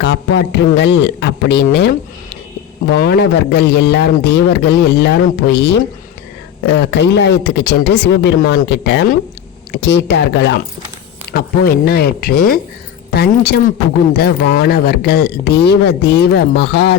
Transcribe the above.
காப்பாற்றுங்கள் அப்படின்னு வானவர்கள் எல்லாரும் தேவர்கள் எல்லாரும் போய் கைலாயத்துக்கு சென்று சிவபெருமான் கிட்ட கேட்டார்களாம். அப்போ என்ன ஆயிற்று? தஞ்சம் புகுந்த வானவர்கள் தேவ தேவ மகா.